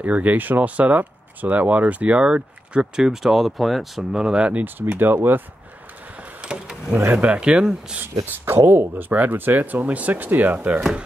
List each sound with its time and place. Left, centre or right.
0.0 s speech: right; by 4.0 s centre
4.1 s speech: centre
4.5 s speech: right
6.1 s vehicle: right
6.9 s speech: right
7.2 s speech: right
8.6 s speech: right